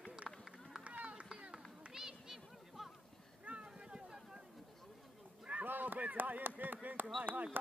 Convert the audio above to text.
Bravo, băieți, hai, încă, încă, încă, hai, hai.